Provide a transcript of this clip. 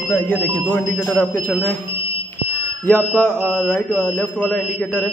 ये देखिए दो इंडिकेटर आपके चल रहे हैं। ये आपका राइट लेफ्ट वाला इंडिकेटर है।